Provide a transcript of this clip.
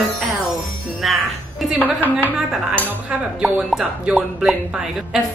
L นะจริงๆมันก็ทำง่ายมากแต่ละอันเนาะก็แค่แบบโยนจับโยน blend ไปก็